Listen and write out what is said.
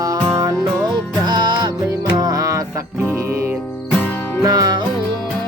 น้องจะไม่มาสักที หนาว